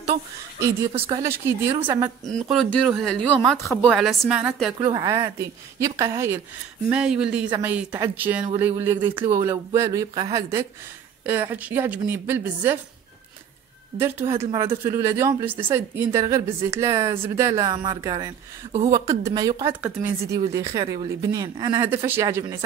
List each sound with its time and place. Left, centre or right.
0.9 s speech: right
1.2 s speech: centre
2.2 s speech: right
2.5 s a woman's voice: centre
4.7 s speech: centre
11.2 s speech: centre
13.9 s speech: centre